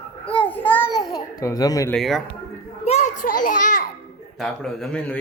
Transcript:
તો જમી લઈએ કા? તો આપણે જમીન.